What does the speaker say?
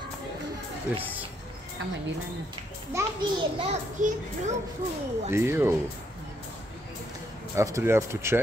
This. ทำเหมือนดีแลน Daddy, look, he poo poo. Ew. After you have to check.